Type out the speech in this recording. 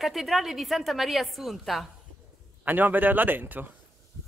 Cattedrale di Santa Maria Assunta. Andiamo a vederla dentro.